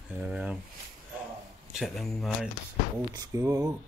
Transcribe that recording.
Here I am. Check them lights, old school.